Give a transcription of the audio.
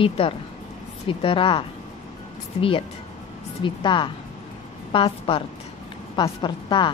Свитер, свитера, цвет, цвета, паспорт, паспорта.